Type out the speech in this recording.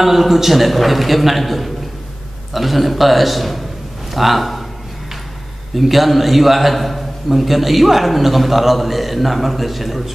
ال questionnaire كيف نعده؟ علشان يبقى إيش؟ عام. بامكان اي واحد، ممكن اي واحد منكم يتعرض لنوع من ال questionnaire.